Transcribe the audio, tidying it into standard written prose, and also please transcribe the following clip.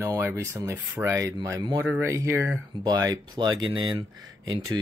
Know I recently fried my motor right here by plugging in into